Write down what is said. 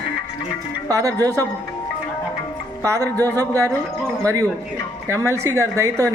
Father Joseph గారు మరియు MLC గారి దయతో.